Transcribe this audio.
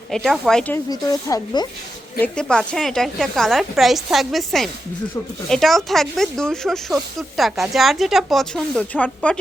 এটা হোয়াইটের ভিতরে থাকবে, দেখতে পাচ্ছেন এটা একটা কালার, প্রাইস থাকবে সেম। 270 টাকা। এটাও থাকবে 270 টাকা। যার যেটা পছন্দ ঝটপট।